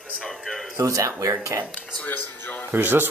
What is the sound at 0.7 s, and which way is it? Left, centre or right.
Speech, right.